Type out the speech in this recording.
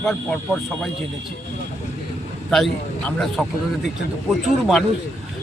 পরপর সবাই জেনেছে, তাই আমরা সকলে দেখছেন তো প্রচুর মানুষ।